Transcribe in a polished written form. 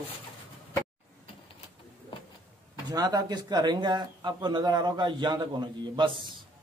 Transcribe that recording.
जहां तक इसका रिंग है आपको नजर आ रहा होगा, यहां तक होना चाहिए बस।